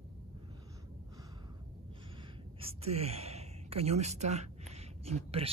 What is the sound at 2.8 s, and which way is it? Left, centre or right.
Gasp, centre.